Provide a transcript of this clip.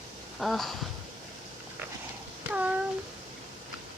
Oh.